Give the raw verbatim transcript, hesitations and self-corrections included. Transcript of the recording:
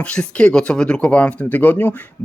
Wszystkiego, co wydrukowałem w tym tygodniu.